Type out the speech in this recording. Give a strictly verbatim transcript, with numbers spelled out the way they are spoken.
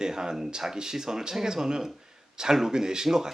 대한 자기 시선을 책에서는 잘 녹여내신 것 같아요.